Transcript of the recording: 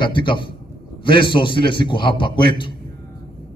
Katika vessels zile ziko hapa kwetu.